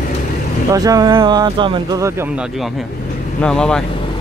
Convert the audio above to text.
到下面的话，专门做这点我们打这个片，那拜拜。